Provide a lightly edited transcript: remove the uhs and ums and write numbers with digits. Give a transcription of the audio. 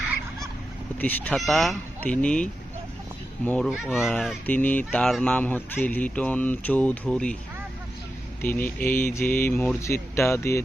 প্রতিষ্ঠাতা তিনি তার নাম হচ্ছে লিটন চৌধুরী। তিনি এই যে মসজিদটা দিয়ে।